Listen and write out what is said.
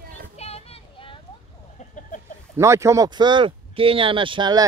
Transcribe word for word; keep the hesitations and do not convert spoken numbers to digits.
Nagy homok föl, kényelmesen le.